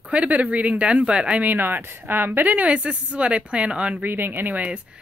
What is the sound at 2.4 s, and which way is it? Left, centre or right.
Speech, right.